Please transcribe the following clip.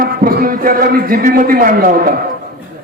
प्रश्न विचारला, मी जीबी मध्ये मांडला होता.